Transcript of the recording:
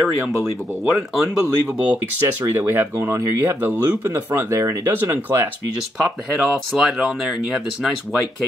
Very unbelievable. What an unbelievable accessory that we have going on here. You have the loop in the front there, and it doesn't unclasp. You just pop the head off, slide it on there, and you have this nice white cape.